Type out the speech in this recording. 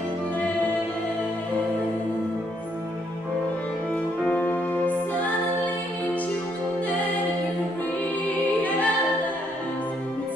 Suddenly hit you and then you realize.